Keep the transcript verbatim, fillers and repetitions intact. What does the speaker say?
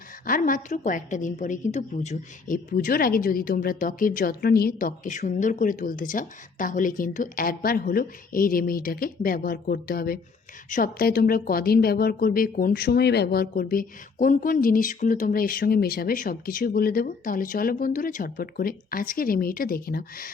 আর মাত্র কয়েকটা দিন পরে কিন্তু পুজো। এই পুজোর আগে যদি তোমরা ত্বকের যত্ন নিয়ে ত্বককে সুন্দর করে তুলতে চাও, তাহলে কিন্তু একবার হলেও এই রেমেডিটাকে ব্যবহার করতে হবে। সপ্তাহে তোমরা কদিন ব্যবহার করবে, কোন সময়ে ব্যবহার করবে, কোন কোন জিনিসগুলো তোমরা এর সঙ্গে মেশাবে, সব কিছুই বলে দেবো। তাহলে চলো বন্ধুরা, ঝটপট করে আজকে রেমেডিটা দেখে নাও।